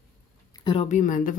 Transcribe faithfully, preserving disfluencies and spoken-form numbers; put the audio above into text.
Robimy dwa.